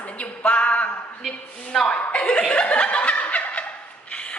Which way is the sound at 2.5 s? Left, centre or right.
Left.